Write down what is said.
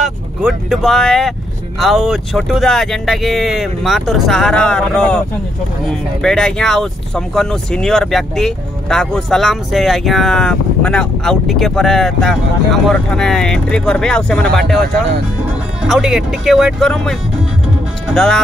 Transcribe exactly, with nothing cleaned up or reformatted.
Good boy ଆଉ ଛୋଟୁ ଦା, ଯେନ୍ଟା କି ମା ତୋର ସାହାରାର ପେଡ଼ ଆଜ୍ଞା ଆଉ ସମକନୁ ସିନିୟର ବ୍ୟକ୍ତି, ତାହାକୁ ସଲାମ। ସେ ଆଜ୍ଞା ମାନେ ଆଉ ଟିକେ ପରେ ତା ଆମର ଠାନେ ଏଣ୍ଟ୍ରି କରବେ ଆଉ ସେମାନେ ବାଟେ ଅଛନ୍। ଆଉ ଟିକେ ଟିକେ ୱେଟ୍ କର। ମୁଇଁ ଦାଦା।